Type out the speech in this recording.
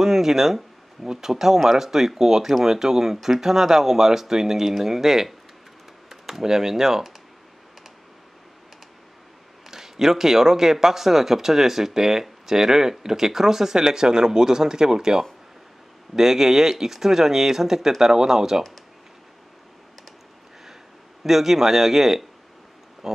기능, 뭐 좋다고 말할 수도 있고 어떻게 보면 조금 불편하다고 말할 수도 있는 게 있는데 뭐냐면요. 이렇게 여러 개의 박스가 겹쳐져 있을 때 쟤를 이렇게 cross selection으로 모두 선택해 볼게요. 4개의 extrusion이 선택됐다라고 나오죠. 근데 여기 만약에